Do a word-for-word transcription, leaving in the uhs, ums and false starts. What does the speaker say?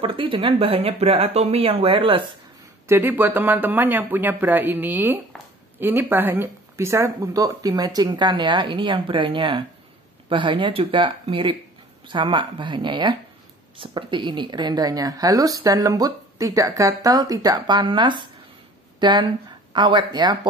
Seperti dengan bahannya bra Atomy yang wireless. Jadi buat teman-teman yang punya bra ini, ini bahannya bisa untuk dimatchingkan ya. Ini yang branya. Bahannya juga mirip sama bahannya ya. Seperti ini rendanya. Halus dan lembut, tidak gatal, tidak panas, dan awet ya.